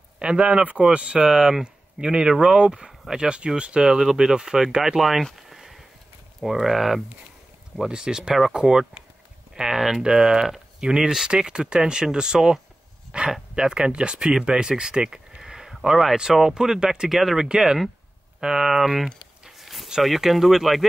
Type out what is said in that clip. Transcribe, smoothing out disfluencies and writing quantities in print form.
And then of course you need a rope. I just used a little bit of guideline, or what is this, paracord. And you need a stick to tension the saw. That can just be a basic stick. Alright, so I'll put it back together again. So you can do it like this.